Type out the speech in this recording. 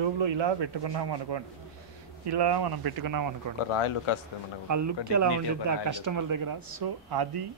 జోబులో ఇలా పెట్టుకున్నాం అనుకోండి, ఇలా మనం పెట్టుకున్నాం అనుకోండి, ఒక రాయల్ లుక్ వస్తుంది మనకు. ఆ లుక్ ఎలా ఉంటుంది ఆ కస్టమర్ దగ్గర. సో అది.